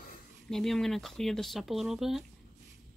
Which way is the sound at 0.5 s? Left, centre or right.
Centre.